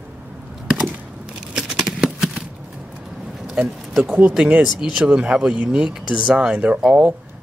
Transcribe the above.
And the cool thing is, each of them have a unique design. They're all